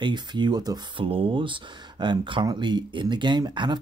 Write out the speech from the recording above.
a few of the flaws currently in the game, and I've